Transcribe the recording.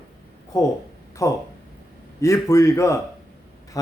코, 턱 이 부위가.